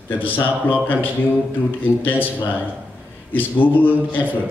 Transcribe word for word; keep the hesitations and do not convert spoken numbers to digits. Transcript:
That the SAARCLAW continue to intensify its global effort.